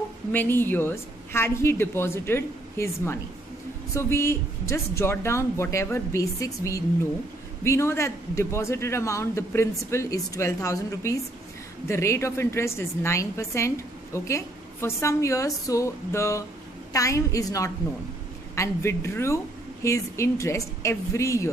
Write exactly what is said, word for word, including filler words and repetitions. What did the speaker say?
Many years had he deposited his money? So we just jot down whatever basics we know. We know that deposited amount, the principal is twelve thousand rupees. The rate of interest is nine percent, okay, for some years, so the time is not known, and withdrew his interest every year.